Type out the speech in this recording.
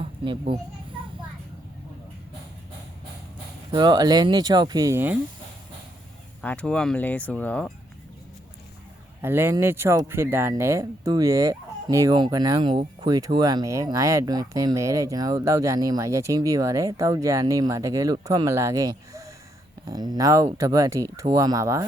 နှစ်ပူးဆိုတော့အလဲ26ဖြစ်ရင်ဘာထိုးရမလဲဆိုတော့အလဲ26ဖြစ်တာနဲ့သူ့ရဲ့နေကုန်ဂဏန်းကိုခွေထိုးရမယ်9ရက်အတွင်းသင်းမယ်တဲ့။ကျွန်တော်တို့သောကြာနေ့မှာရက်ချိန်းပြပါတယ်။သောကြာနေ့မှာတကယ်လို့ထွက်မလာခဲ့ရင်နောက်တစ်ပတ်အထိထိုးရမှာပါ။